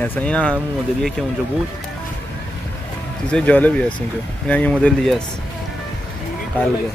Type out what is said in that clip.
هستن. این هم همون مدلیه که اونجا بود. چیزای جالبی هست اینجا. این هم یه مدل دیگه است. قلبه.